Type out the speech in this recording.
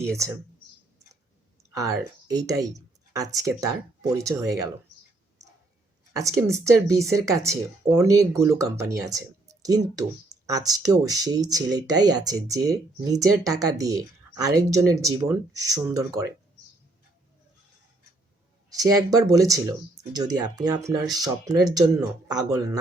দিয়েছে। আর এইটাই আজকে তার পরিচয় হয়ে গেল। আজকে মিস্টার বিস্টের কাছে অনেকগুলো কোম্পানি আছে, কিন্তু আজকেও সেই ছেলেটাই আছে যে নিজের টাকা দিয়ে আরেকজনের জীবন সুন্দর করে। সে একবার বলেছিল, যদি আপনি আপনার স্বপ্নের জন্য পাগল না।